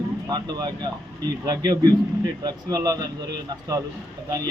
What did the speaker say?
దాంట్లో భాగంగా ఈ డ్రగ్ అబ్యూస్ అంటే డ్రగ్స్ వల్ల దాని జరిగే నష్టాలు, దాని.